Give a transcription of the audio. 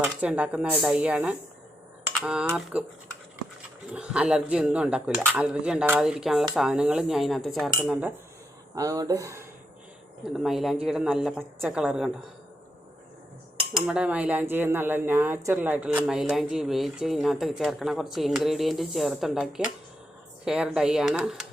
വളർച്ച ഉണ്ടാക്കുന്ന ഡൈ ആണ്. ആർക്കും അലർജി ഒന്നും ഉണ്ടാക്കില്ല. അലർജി ഉണ്ടാകാതിരിക്കാനുള്ള സാധനങ്ങൾ ഞാൻ ഇതിനകത്ത് ചേർക്കുന്നുണ്ട്. അതുകൊണ്ട് മൈലാഞ്ചിയുടെ നല്ല പച്ച കളർ കണ്ടോ? നമ്മുടെ മൈലാഞ്ചി എന്നുള്ള നാച്ചുറലായിട്ടുള്ള മൈലാഞ്ചി ഉപയോഗിച്ച് ഇതിനകത്ത് ചേർക്കണ കുറച്ച് ഇൻഗ്രീഡിയൻറ്റ് ചേർത്തുണ്ടാക്കിയ ഹെയർ ഡൈ ആണ്.